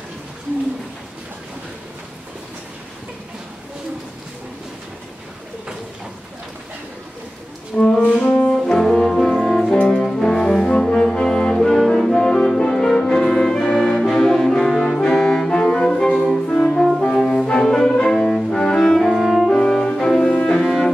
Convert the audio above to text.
(no speech)